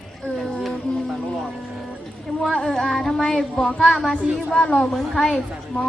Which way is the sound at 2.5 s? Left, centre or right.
Centre.